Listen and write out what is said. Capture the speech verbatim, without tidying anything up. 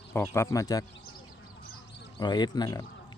พอกลับมาจาก ร้อยเอ็ดนะครับ